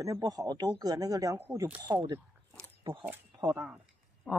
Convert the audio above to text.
那不好，都搁那个粮库就泡的不好，泡大了。